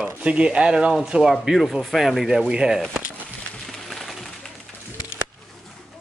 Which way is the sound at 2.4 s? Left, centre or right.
Centre.